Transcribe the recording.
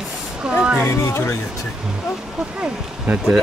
টেনে নিয়ে চলে যাচ্ছে। কোথায়?